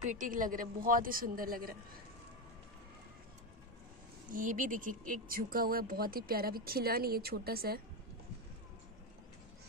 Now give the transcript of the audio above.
Pretty लग रहा है, बहुत ही सुंदर लग रहा है। ये भी देखिए एक झुका हुआ है, बहुत ही प्यारा, भी खिला नहीं है, छोटा सा है।